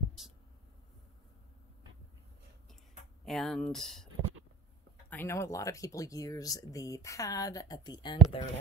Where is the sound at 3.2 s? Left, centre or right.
Centre.